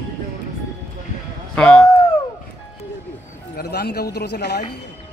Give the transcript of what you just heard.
हाँ। गर्दान कबूतरों से लड़ाई।